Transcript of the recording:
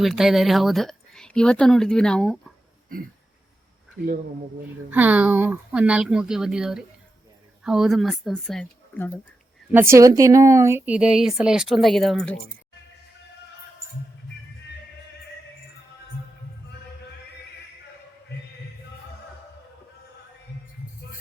ಬಿಡ್ತಾ ಇದ್ದಾರೆ. ಹೌದು, ಇವತ್ತು ನೋಡಿದ್ವಿ ನಾವು. ಹಾಂ, ಒಂದು ನಾಲ್ಕು ಮೊಗ್ಗೆ ಬಂದಿದಾವ್ರಿ. ಹೌದು, ಮಸ್ತ್ ಅನ್ಸ್ತಾ ನೋಡೋದು. ಮತ್ತು ಸೇವಂತಿನೂ ಇದೆ. ಈ ಸಲ ಎಷ್ಟೊಂದಾಗಿದಾವೆ ನೋಡ್ರಿ.